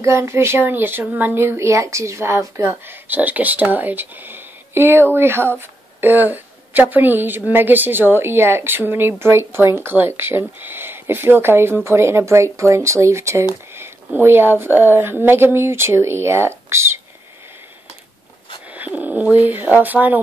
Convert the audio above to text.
Going to be showing you some of my new EXs that I've got, so let's get started. Here we have a Japanese Mega Scizor EX from the new Breakpoint collection. If you look, I even put it in a Breakpoint sleeve too. We have a Mega Mewtwo EX. Our final